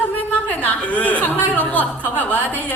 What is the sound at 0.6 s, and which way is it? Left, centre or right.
A man's voice, left.